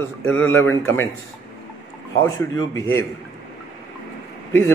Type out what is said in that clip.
Irrelevant comments. How should you behave? Please.